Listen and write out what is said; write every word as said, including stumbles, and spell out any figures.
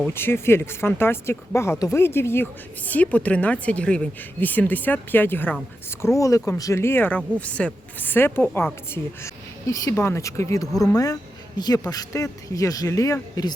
Очі, Фелікс Фантастік, багато видів їх, всі по тринадцять гривень, вісімдесят п'ять грам, з кроликом, желе, рагу, все, все по акції. І всі баночки від Гурме, є паштет, є желе, різні.